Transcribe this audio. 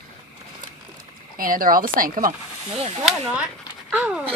Anna, they're all the same. Come on. No, they're not. No, they're not. Oh.